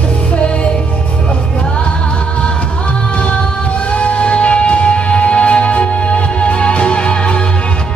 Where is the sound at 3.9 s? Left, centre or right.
Left.